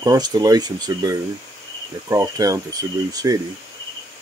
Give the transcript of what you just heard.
Constellation Cebu, across town to Cebu City.